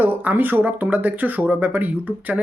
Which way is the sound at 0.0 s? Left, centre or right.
Right.